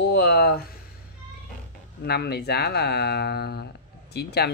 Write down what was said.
5 này giá là 900.